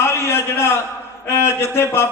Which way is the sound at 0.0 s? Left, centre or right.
Left.